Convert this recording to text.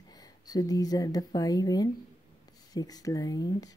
So these are the 5 and 6 lines.